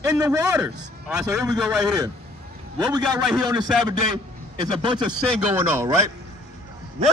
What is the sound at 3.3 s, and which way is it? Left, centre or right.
Speech, centre.